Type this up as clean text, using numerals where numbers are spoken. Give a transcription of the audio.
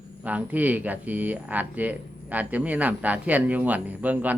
บางที่ก็สิอาจจะมีน้ำตาเทียนอยู่งวดนี้เบิ่งก่อน